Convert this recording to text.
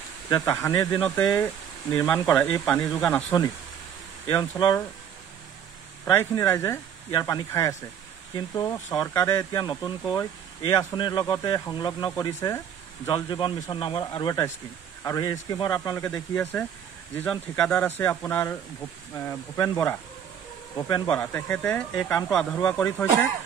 যে তাহানিৰ দিনতে নিৰ্মাণ কৰা এই পানী যোগান আঁচনি এই অঞ্চলৰ প্ৰায়খিনি ৰাইজে ইয়াৰ পানী খাই আছে। কিন্তু চৰকাৰে এতিয়া নতুনকৈ এই আঁচনিৰ লগতে সংলগ্ন কৰিছে জল জীৱন মিছন নামৰ আৰু এটা স্কীম। আৰু সেই স্কীমৰ আপোনালোকে দেখি আছে, যিজন ঠিকাদাৰ আছে আপোনাৰ ভূপেন বৰা, তেখেতে এই কামটো আধৰুৱা কৰি থৈছে।